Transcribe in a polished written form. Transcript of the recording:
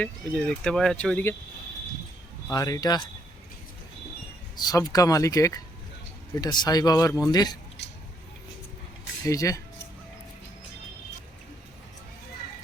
এই যে দেখতে পাওয়া যাচ্ছে ওইদিকে। আর এটা সবকা মালিক এক, এটা সাই বাবার মন্দির। এই যে।